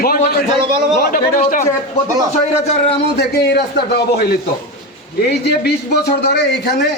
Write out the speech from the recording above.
এটা হচ্ছে পতিত স্বৈরাচারের আমল থেকে এই রাস্তাটা অবহেলিত। এই যে 20 বছর ধরে এখানে।